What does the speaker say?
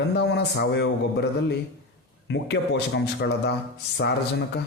ಬೃಂದಾವನ ಸಾವಯವ ಗೊಬ್ಬರದಲ್ಲಿ ಮುಖ್ಯ ಪೋಷಕಾಂಶಗಳಾದ ಸಾರಜನಕ.